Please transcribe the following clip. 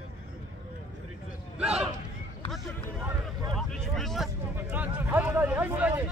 Ajmo dalje, ajmo dalje.